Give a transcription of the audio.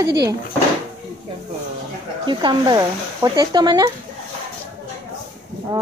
Jadi? Cucumber. Potato mana?